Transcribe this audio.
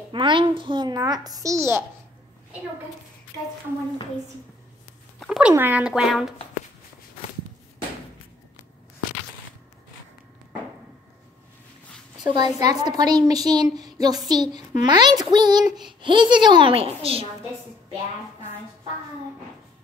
Mine cannot see it. Hello guys, I'm running crazy. I'm putting mine on the ground. So guys, that's the putting machine. You'll see mine's green, his is orange. You know, this is bad, guys. Bye.